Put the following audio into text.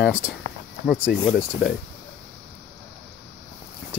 Let's see, what is today?